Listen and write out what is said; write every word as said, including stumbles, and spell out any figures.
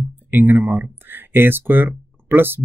ഇങ്ങനെ മാറും. A square plus.